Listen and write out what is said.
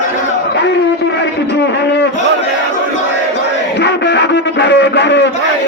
কিছু হলে জ্বলবে আগুন ঘরে ঘরে।